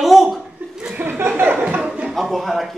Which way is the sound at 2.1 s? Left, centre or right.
Centre.